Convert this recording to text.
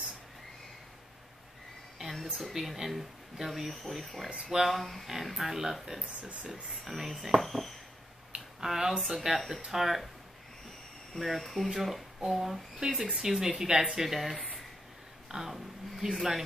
And this would be an NW44 as well. And I love this. This is amazing. I also got the Tarte Maracuja oil. Please excuse me if you guys hear this. He's learning.